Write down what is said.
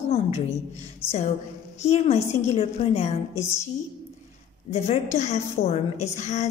Laundry. So here my singular pronoun is she. The verb to have form is has.